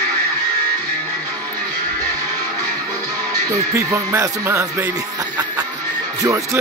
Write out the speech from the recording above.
Those P-Funk masterminds, baby. George Clinton.